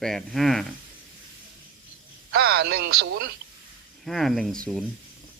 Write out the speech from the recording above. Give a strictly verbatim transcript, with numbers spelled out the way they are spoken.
แปดห้า ห้าหนึ่งศูนย์ ห้าหนึ่งศูนย์